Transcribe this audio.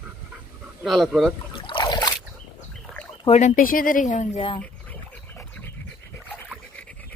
घालात परत. होडून पिशवी तरी घेऊन जा.